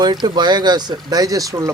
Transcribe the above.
போயிட்டு biogas digest உள்ள.